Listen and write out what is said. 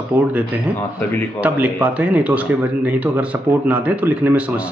Support देते हैं, हाँ, तभी लिख तब लिख पाते हैं, नहीं तो उसके वजह नहीं तो अगर सपोर्ट ना दें तो लिखने में समस्या।